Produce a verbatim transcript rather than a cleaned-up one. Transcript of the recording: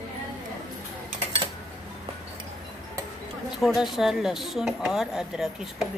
थोड़ा सा लहसुन और अदरक, इसको भी।